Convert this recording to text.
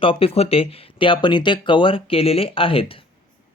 Topic होते ते आपण इथे कवर केलेले आहेत.